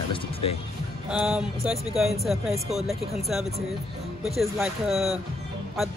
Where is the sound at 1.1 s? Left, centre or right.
Centre.